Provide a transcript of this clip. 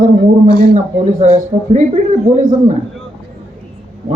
ಮೂರು ಮಂದಿನ ನಾ ಪೊಲೀಸರ ಫ್ರೀ ಬಿಡ್ರಿ ಪೊಲೀಸರನ್ನ.